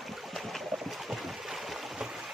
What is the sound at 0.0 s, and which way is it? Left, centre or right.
Boat, centre.